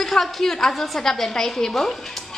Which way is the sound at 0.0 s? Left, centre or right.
Centre.